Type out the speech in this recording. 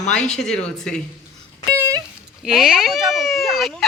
মাই সেজে রয়েছে।